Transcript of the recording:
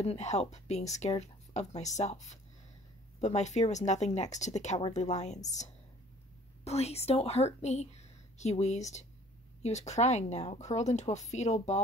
Couldn't help being scared of myself, but my fear was nothing next to the cowardly lion's. "Please don't hurt me," he wheezed. He was crying now, curled into a fetal ball.